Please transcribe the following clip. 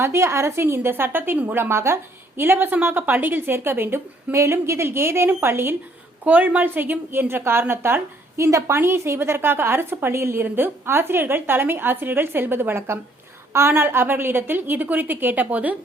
மத்திய அரசின் இந்த சட்டத்தின் மூலமாக இலவசமாக பள்ளியில் சேர்க்க வேண்டும். மேலும் இதில் ஏதேனும் பள்ளியில் கோல்மால் செய்யும் என்ற காரணத்தால் இந்த பணியை செய்வதற்காக அரசு பள்ளியில் இருந்து ஆசிரியர்கள், தலைமை ஆசிரியர்கள் செல்வது வழக்கம். ஆனால் அவர்களிடத்தில் இது குறித்து கேட்டபோது,